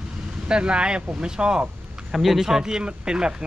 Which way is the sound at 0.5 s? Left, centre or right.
Centre.